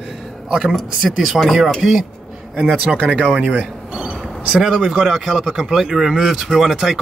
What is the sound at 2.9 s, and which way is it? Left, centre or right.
Speech, right.